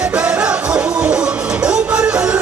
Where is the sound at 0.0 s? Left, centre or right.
Centre.